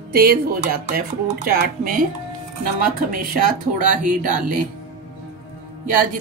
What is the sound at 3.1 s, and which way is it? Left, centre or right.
Speech, right.